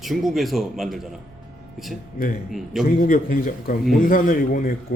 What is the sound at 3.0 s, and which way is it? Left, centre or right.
Speech, left.